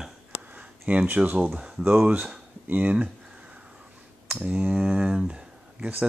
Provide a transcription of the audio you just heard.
Hand chiseled those in, and I guess